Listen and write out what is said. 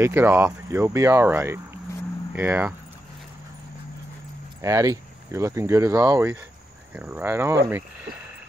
Take it off. You'll be all right. Yeah. Addie, you're looking good as always. You're right on me.